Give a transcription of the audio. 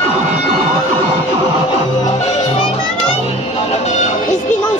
Ich bin.